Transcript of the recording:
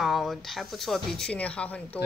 还不错，比去年好很多。